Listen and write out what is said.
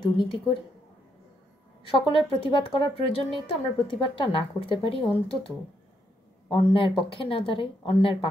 দুর্নীতি করি। সকলের প্রতিবাদ করার প্রয়োজন নেই তো, আমরা প্রতিবাদটা না করতে পারি, অন্তত অন্যায়ের পক্ষে না দাঁড়াই, অন্যায়ের।